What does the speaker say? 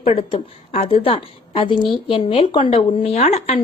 ஏற்படுத்தும். அதுதான் அது நீ என் மேல் கொண்ட உண்மையான.